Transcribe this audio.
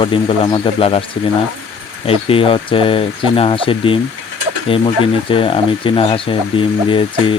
ডিমগুলোর মধ্যে ব্লাড আসছে কিনা। এটি হচ্ছে চীনা হাঁসের ডিম। এই মুরগির নিচে আমি চীনা হাঁসের ডিম দিয়েছি।